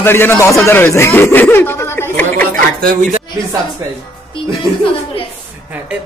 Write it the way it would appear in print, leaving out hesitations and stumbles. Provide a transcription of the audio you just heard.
তাড়াতাড়ি যেন 10,000 হয়ে যায়। তোমায় বলা থাকতে হবে, প্লিজ সাবস্ক্রাইব। হ্যাঁ।